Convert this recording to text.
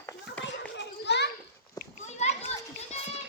2 by 2।